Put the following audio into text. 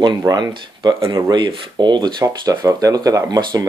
One brand, but an array of all the top stuff out there. Look at that Muscle.